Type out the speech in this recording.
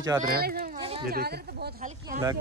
चादरें हैं, ये देखें।